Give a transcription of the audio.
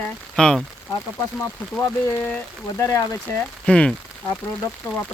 હા. આ કપાસમાં ફૂટવા બી વધારે આવે છે. આ પ્રોડક્ટ.